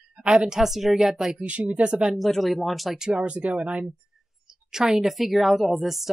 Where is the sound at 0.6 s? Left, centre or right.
Centre.